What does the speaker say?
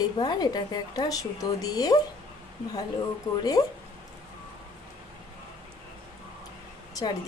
এবার এটাকে একটা সুতো দিয়ে ভালো করে চারিদিকে।